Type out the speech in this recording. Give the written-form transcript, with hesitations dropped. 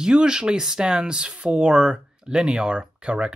Usually stands for linear